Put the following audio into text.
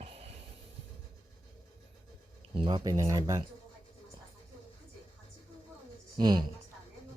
ว่าเป็นยังไงบ้าง